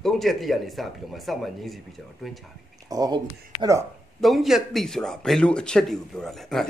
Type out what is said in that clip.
သုံးချက်သိရနေစပြီးတော့မှစမှငင်းစီပြီးကျွန်တော်တွင်းချပြီ။ အော်ဟုတ်ပြီ။အဲ့တော့သုံးချက်သိဆိုတာဘယ်လိုအချက်တွေကိုပြောတာလဲအဲ့ဒါ။